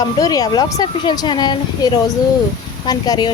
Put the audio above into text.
Welcome to Riya vlogs official channel. ఈరోజు మన curry.